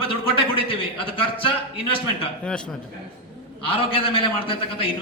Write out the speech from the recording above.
ದುಡ್ಡು ಕೊಟ್ಟೆ ಕುಡಿತೀವಿ. ಅದು ಖರ್ಚ, ಇನ್ವೆಸ್ಟ್ಮೆಂಟ್? ಇನ್ವೆಸ್ಟ್ಮೆಂಟ್. ಆರೋಗ್ಯದ ಮೇಲೆ ಮಾಡ್ತಾ ಇರ್ತಕ್ಕಂಥ.